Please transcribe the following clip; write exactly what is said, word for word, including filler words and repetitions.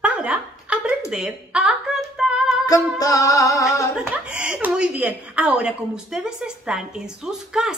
Para aprender a cantar. ¡Cantar! Muy bien. Ahora, como ustedes están en sus casas,